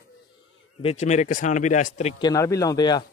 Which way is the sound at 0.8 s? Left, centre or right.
Left.